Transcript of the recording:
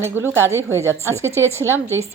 অনেকগুলো কাজেই হয়ে যাচ্ছে। আজকে চেয়েছিলাম যে